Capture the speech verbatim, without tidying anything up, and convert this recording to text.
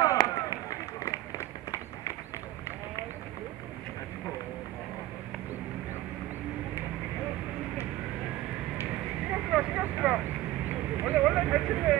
신경 쓰지 마, 신경 쓰지 마. 원래 원래 잘 치는.